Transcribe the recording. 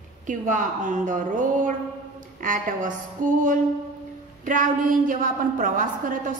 किंवा on the road, at our school, travelling, जेव्हा आपण प्रवास करत असतो.